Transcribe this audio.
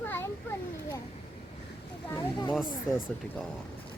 मस्त असं ठिकाण.